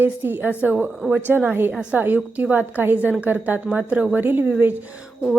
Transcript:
असं वचन आहे, असा युक्तिवाद काहीजण करतात. मात्र वरील.